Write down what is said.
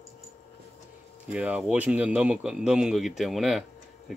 이게 50년 넘은 거기 때문에.